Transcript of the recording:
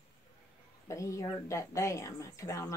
But he heard that damn come out of my